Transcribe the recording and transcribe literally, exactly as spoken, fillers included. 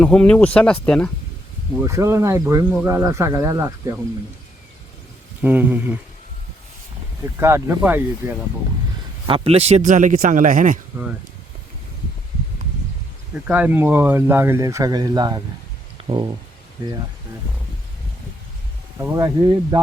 हुमणी उसाला असते ना? वसल नाही, भुईमुगाला सगळ्याला असते हुमणी. हम्म, हम्म, हम्म. ते काढलं पाहिजे त्याला बघून. आपलं शेत झालं की चांगलं आहे ना? होय. ते काय मो लागले सगळे लाग. हो. हे असं. बघा हे.